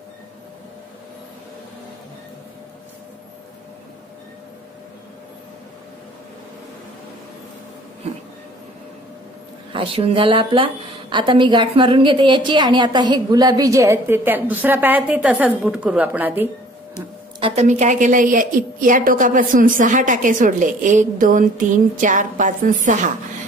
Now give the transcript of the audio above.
हा शिवून झाला आपला. आता मी गाठ मारून घेते याची. आणि आता हे गुलाबी जे आहे ते त्या दुसऱ्या पायातही तसाच बूट करू आपण आधी. आता मी काय केलं, या टोकापासून 6 टाके सोडले, 1 2 3 4 5 6.